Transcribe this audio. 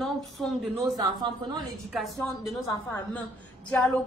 Soin de nos enfants, prenons l'éducation de nos enfants en main, dialoguons.